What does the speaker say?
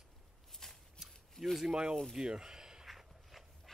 Using my old gear.